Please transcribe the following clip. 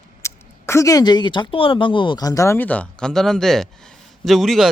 크게 이제 이게 작동하는 방법은 간단합니다. 간단한데 이제 우리가